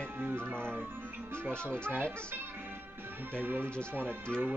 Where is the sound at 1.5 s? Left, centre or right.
Left.